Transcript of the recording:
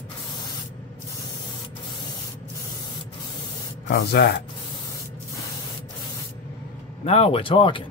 How's that? Now we're talking.